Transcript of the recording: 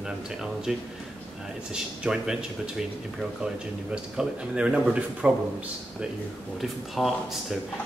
Nanotechnology. It's a joint venture between Imperial College and University College. I mean, there are a number of different problems that you, or different parts to